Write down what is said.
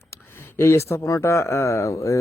এই স্থাপনাটা।